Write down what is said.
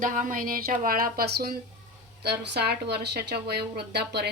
10 महिन्याच्या बाळापासून तर 60 वर्षाच्या वयोवृद्धापर्यंत.